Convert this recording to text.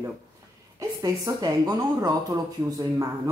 E spesso tengono un rotolo chiuso in mano.